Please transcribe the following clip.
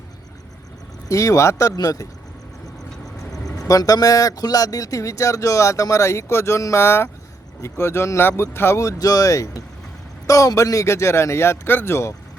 એ વાત જ નથી. પણ તમે ખુલ્લા દિલથી વિચારજો, આ તમારા ઇકોઝોનમાં ઇકોઝોન નાબૂદ થવું જ જોઈએ તો બન્ની ગજેરાને યાદ કરજો.